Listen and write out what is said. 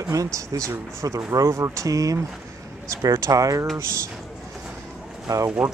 These are for the rover team, spare tires, work.